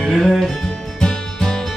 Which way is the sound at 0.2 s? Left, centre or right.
Centre.